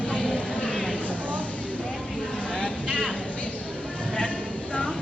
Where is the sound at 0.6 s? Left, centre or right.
Centre.